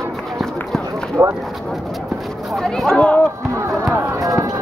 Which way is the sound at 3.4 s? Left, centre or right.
Right.